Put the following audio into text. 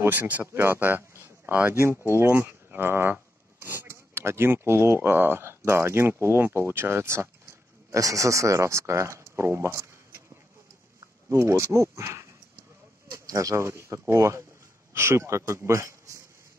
85-я. А один кулон, да, один кулон получается СССРовская проба. Ну вот, ну, я же говорю, такого шибко как бы.